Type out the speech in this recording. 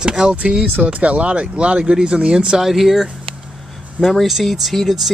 It's an LT, so it's got a lot of goodies on the inside here. Memory seats, heated seats.